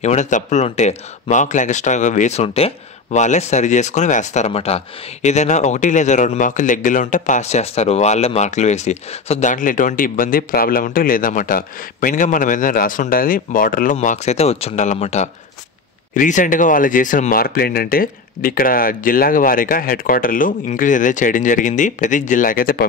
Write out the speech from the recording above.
ఏమైనా తప్పులు ఉంటే, మార్కులు ఎక్స్ట్రాగా వేసి ఉంటే వాళ్ళే సరి చేసుకుని వేస్తారన్నమాట. ఏదైనా 1 లేదా 2 మార్కులు దగ్గరలో ఉంటే పాస్ చేస్తారు వాళ్ళే మార్కులు వేసి. సో దాంట్లో ఎటువంటి ఇబ్బంది ప్రాబ్లం అంటూ లేదన్నమాట. మెయిన్గా మనం ఏదైనా రాసి ఉండాలి, బార్డర్లో మార్క్స్ అయితే వచ్చి ఉండాలన్నమాట. రీసెంట్గా వాళ్ళు చేసిన మార్పులు ఏంటంటే ఇక్కడ జిల్లా వారీగా హెడ్ క్వార్టర్లు ఇంక్రీజ్ అయితే చేయడం జరిగింది. ప్రతి జిల్లాకైతే.